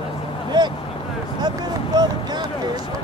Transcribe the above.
Nick, step in and fill the gap here.